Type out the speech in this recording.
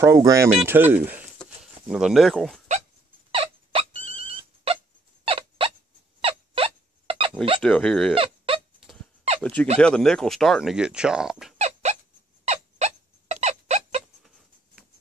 Programming too. Now the nickel, we can still hear it, but you can tell the nickel's starting to get chopped.